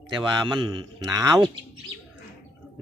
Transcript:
แต่ว่ามันหนาว